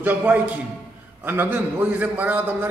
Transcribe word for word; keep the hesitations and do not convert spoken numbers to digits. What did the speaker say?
Viking. Anladın mı? O yüzden bana adamlar.